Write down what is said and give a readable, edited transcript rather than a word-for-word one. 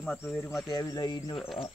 මත වෙරි මත ඇවිල්ලා ඉන්න.